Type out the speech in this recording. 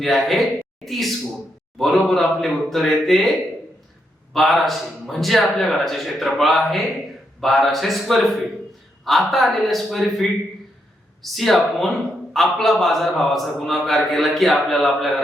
आहे 30 फूट. बरोबर आपले उत्तर येते 1200. म्हणजे आपल्या घराचे क्षेत्रफळ आहे 1200 स्क्वेअर फीट. आता आलेल्या square feet C आपण आपला बाजार भावाचा गुणाकार केला की आपल्याला आपल्या.